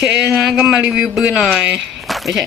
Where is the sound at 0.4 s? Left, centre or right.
Centre.